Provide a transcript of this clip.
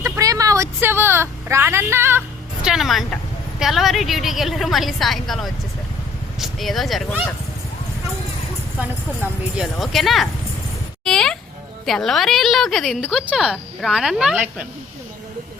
ప్రేమ వచ్చావు రానన్నా అనమాట. తెల్లవారి డ్యూటీకి వెళ్ళారు, మళ్ళీ సాయంకాలం వచ్చేసారు. ఏదో జరుగుంటుంది, కనుక్కుందాం వీడియోలో, ఓకేనా? ఏ తెల్లవారి వెళ్ళావు కదా, ఎందుకు వచ్చావు రానన్నా?